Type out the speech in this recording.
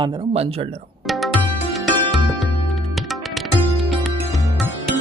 நிறம் மஞ்சள் நிறம்.